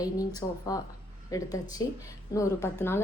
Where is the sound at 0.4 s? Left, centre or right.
Centre.